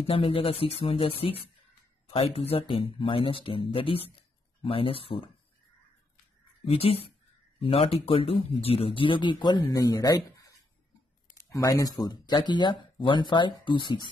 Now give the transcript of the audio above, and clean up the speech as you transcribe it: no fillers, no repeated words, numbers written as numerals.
कितना मिल जाएगा, 6 1 जा 6, 5 2 जा 10, -10, that is -4, which is not equal to 0, 0 के इक्वल नहीं है, राइट। -4 क्या किया, 1 5 2 6।